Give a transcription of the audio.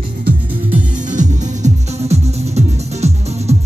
(no speech)